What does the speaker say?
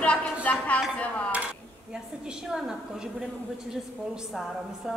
Chudákem zacházela. Já se těšila na to, že budeme u večeře spolu, Sáro. Myslela